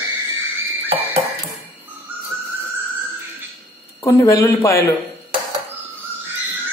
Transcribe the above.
కొన్ని వెల్లుల్లిపాయలు.